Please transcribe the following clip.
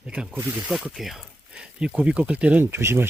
일단 고비 좀 꺾을게요. 이 고비 꺾을 때는 조심하셔.